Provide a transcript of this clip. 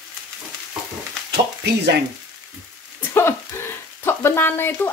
Top pisang. Top banana itu.